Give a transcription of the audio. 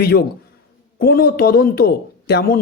অভিযোগ, কোনো তদন্ত তেমন।